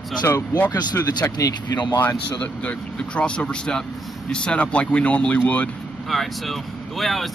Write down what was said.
So walk us through the technique, if you don't mind. So the crossover step, you set up like we normally would. All right, so the way I always